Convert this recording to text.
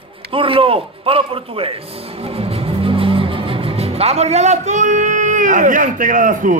Turno para o portugués. ¡Vamos, Grada Azul! Adiante, Grada Azul.